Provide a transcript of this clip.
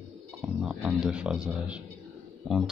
Qu'on a un déphasage.